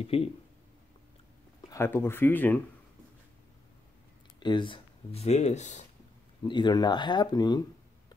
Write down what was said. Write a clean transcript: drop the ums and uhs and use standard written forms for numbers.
Hypoperfusion is this either not happening